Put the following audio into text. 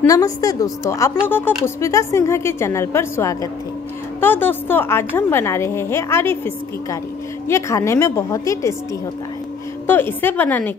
नमस्ते दोस्तों, आप लोगों को पुष्पिता सिंह के चैनल पर स्वागत है। तो दोस्तों आज हम बना रहे हैं आरी फिश की कारी। ये खाने में बहुत ही टेस्टी होता है। तो इसे बनाने